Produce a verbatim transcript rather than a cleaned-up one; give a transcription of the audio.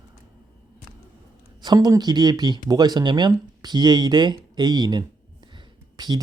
선분 길이의 비 뭐가 있었냐면 비에이 대 에이이는